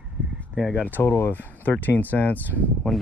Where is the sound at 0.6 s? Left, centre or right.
Centre.